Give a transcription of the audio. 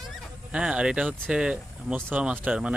হ্যাঁ, আর এটা হচ্ছে মোস্তফা মাস্টার, মানে।